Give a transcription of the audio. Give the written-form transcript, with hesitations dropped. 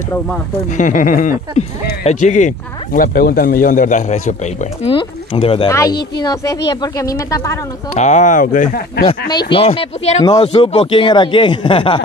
Traumado estoy. Chiqui, la pregunta del millón, de verdad es recio, pey, pues. De verdad es recio. Ay, y si no sé bien, porque a mí me taparon los ojos. Ah, ok. Me pusieron No supo quién era quién.